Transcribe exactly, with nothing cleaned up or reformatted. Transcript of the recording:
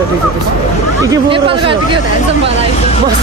के के बोकेर बस्नु? नेपाल गएर के ह्यान्डसम भएर आएछ।